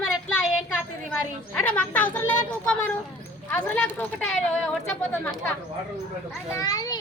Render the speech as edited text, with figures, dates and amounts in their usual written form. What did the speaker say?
మరి ఎట్లా ఏం కాతుంది మరి? అంటే మత్త అవసరం లేదంటే ఊకోమను, అవసరం లేకపోతే ఒకటే వచ్చేపోతుంది మత్త.